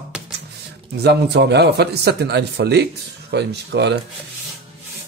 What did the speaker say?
Sammlung zu haben. Ja, auf was ist das denn eigentlich verlegt? Frage ich mich gerade.